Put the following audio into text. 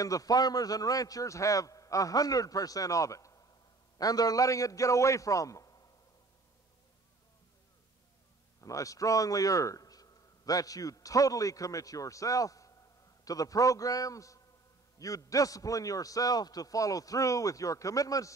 And the farmers and ranchers have 100% of it, and they're letting it get away from them. And I strongly urge that you totally commit yourself to the programs, you discipline yourself to follow through with your commitments.